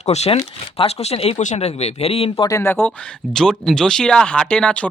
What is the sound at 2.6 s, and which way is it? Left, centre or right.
Speech, left.